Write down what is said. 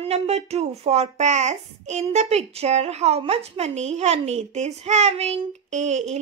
Number 2 for pass. In the picture, how much money Harneet is having? A.